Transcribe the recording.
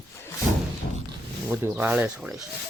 બધું વાળે છોડે છે.